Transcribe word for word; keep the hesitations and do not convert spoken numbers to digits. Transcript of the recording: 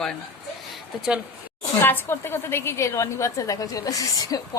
করে না। তো চলো, কাজ করতে করতে দেখি যে রনি বাচ্চা দেখো চলে এসেছে।